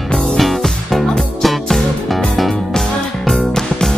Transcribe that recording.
I want you to remember.